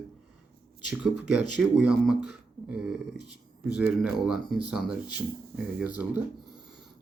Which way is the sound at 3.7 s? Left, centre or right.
Centre.